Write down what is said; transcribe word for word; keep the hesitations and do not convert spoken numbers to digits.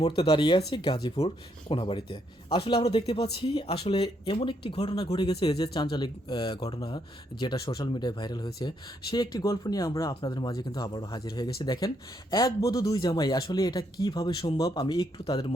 মুহূর্তে দাঁড়িয়ে আছি গাজীপুর কোনাবাড়িতে। আসলে আমরা দেখতে পাচ্ছি আসলে এমন একটি ঘটনা ঘটে গেছে যে চাঞ্চল্যিক আহ, ঘটনা, যেটা সোশ্যাল মিডিয়ায় ভাইরাল হয়েছে। সেই একটি গল্প নিয়ে আমরা আপনাদের মাঝে কিন্তু আবারও হাজির হয়ে গেছি। দেখেন, এক বধূ দুই জামাই, আসলে এটা কিভাবে সম্ভব আমি একটু তাদের।